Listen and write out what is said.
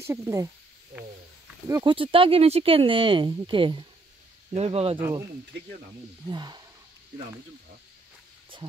쉽네. 이거 고추 따기는 쉽겠네. 이렇게 넓어가지고. 나무 뭉태기야, 나무 뭉태기. 이 나무 좀 봐. 참.